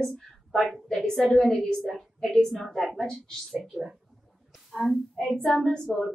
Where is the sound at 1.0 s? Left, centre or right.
Centre.